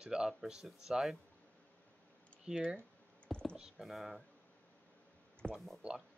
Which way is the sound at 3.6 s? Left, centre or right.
Centre.